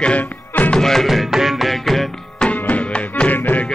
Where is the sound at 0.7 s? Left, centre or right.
Centre.